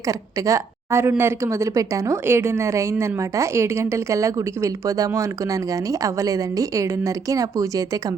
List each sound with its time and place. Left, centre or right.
0.1 s a woman's voice: right